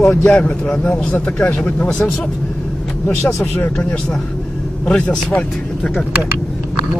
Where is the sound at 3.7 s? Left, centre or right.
Centre.